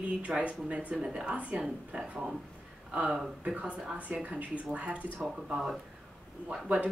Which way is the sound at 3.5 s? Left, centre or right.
Right.